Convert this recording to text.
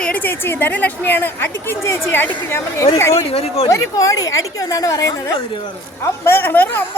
എടി ചേച്ചി ധനലക്ഷ്മിയാണ്, അടിക്കും ചേച്ചി അടിക്കും. ഞാൻ പറഞ്ഞു, എനിക്ക് 1 കോടി, 1 കോടി. 1 കോടി അടിക്കുമെന്നാണ് പറയുന്നത്. വെറും.